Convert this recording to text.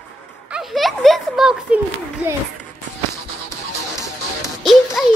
I hate this boxing place. If I